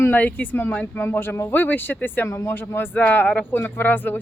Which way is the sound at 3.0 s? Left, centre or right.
Left.